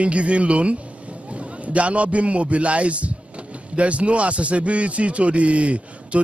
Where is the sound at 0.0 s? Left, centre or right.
Right.